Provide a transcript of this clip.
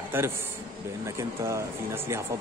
تعترف بانك انت في ناس ليها فضل.